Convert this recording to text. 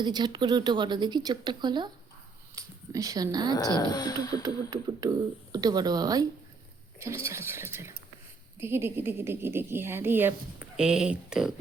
ঝট করে উঠে পড়ো, দেখি চোখটা খোলো। সোনা ছেলে, পুটু পুটু পুটু পুটু, উঠে পড়ো বাবাই। চলো চলো চলো চলো, দেখি দেখি দেখি দেখি দেখি, হ্যাঁ রে, এই তো।